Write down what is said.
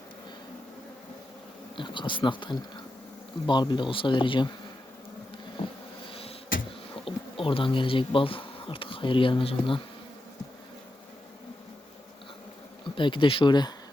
Kasnaktan bal bile olsa vereceğim. Oradan gelecek bal artık hayır gelmez ondan. Belki de şöyle.